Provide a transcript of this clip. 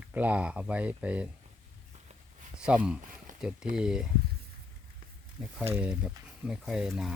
กล้าเอาไว้ไป ซ่อมจุดที่ ไม่ค่อยแบบไม่ค่อยหนา